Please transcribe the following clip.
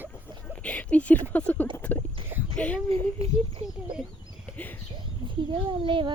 পিসির পছন্দ। মিনি পিসির ছিঁড়ে পারলে।